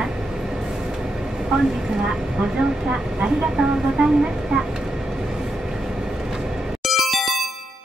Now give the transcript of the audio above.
本日はご乗車ありがとうございました。